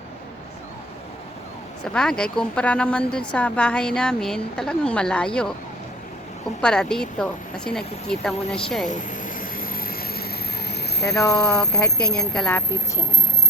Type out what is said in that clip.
Sa bagay, kumpara naman dun sa bahay namin, talagang malayo. Kumpara dito, kasi nakikita mo na siya eh. Pero kahit ganyan kalapit siya.